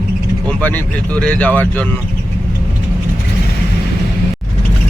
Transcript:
কোম্পানির ভেতরে যাওয়ার জন্য।